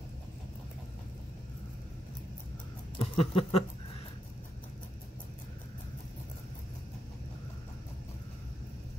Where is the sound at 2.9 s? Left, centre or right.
Left.